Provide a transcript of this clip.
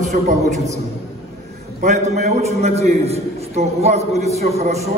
Все получится. Поэтому я очень надеюсь, что у вас будет все хорошо.